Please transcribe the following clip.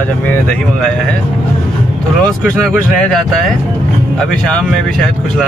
आज अम्मी ने दही मंगाया है, तो रोज़ कुछ ना कुछ रह जाता है। अभी शाम में भी शायद कुछ ला।